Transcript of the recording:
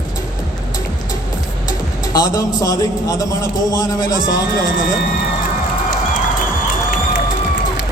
ആദം സാദിഖ്. ആദമാണ് പൂമാനമേല സോങ്ങിൽ വന്നത്.